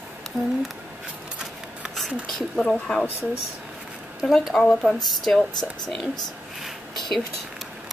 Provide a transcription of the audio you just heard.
Some cute little houses. They're like all up on stilts, it seems. Cute.